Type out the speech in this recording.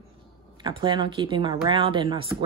I plan on keeping my round and my square.